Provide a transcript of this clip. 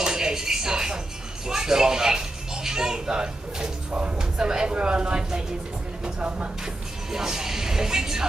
We're still on that all the day, the full 12 months. So whatever our live date is, it's going to be 12 months. Yes.